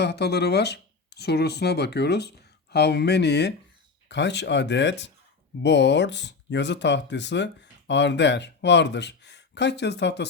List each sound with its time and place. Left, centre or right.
0.0 s speech: left